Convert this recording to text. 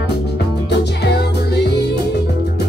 Don't you ever leave.